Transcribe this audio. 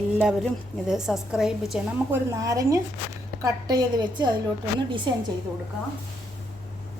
എല്ലാവരും ഇത് സബ്സ്ക്രൈബ് ചെയ്യണം. നമുക്കൊരു നാരങ്ങ കട്ട് ചെയ്ത് വെച്ച് അതിലോട്ടൊന്ന് ഡിസൈൻ ചെയ്ത് കൊടുക്കാം.